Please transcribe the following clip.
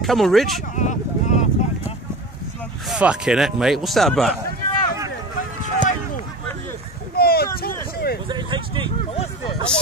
Come on, Rich. Fucking heck, mate. What's that about? Was that in HD?